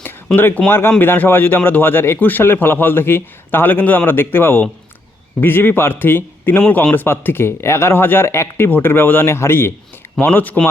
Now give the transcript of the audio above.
বন্ধুরা, এই কুমারগ্রাম বিধানসভায় যদি আমরা 2021 সালের ফলাফল দেখি, তাহলে কিন্তু আমরা দেখতে পাবো বিজেপি প্রার্থী তৃণমূল কংগ্রেস প্রার্থীকে 11,001টি ভোটের ব্যবধানে হারিয়ে মনোজ কুমার।